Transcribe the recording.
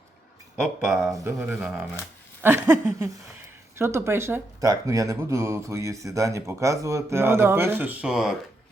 Опа, догори ногами. Що то пише? Так, ну я не буду твої всі дані показувати, але Ну, добре. пише, що.